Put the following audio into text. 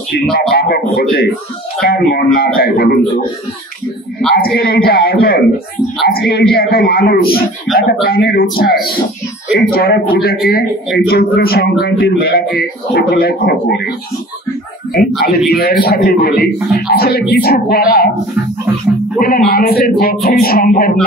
কিংবা বাহক হতে কার মন না চায় বলুন তো? আজকের এই যে আয়োজন, আজকে এই যে এত মানুষ, এত প্রাণের উচ্ছ্বাস, এই চড়ক পূজাকে, এই চৈত্র সংক্রান্তির মেলাকে উপলক্ষ করে আমি বিনয়ের সাথে বলি, আসলে কিছু করা কোনো মানুষের পক্ষেই সম্ভব না।